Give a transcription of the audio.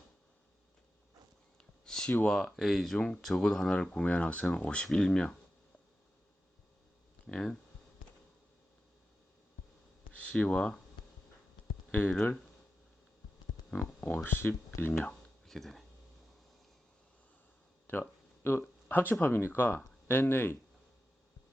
C와 A 중 적어도 하나를 구매한 학생은 51명. N C와 A를 51명 이렇게 되네. 자, 이거 합집합이니까 NA.